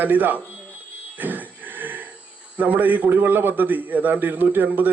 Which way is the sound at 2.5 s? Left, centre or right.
Right.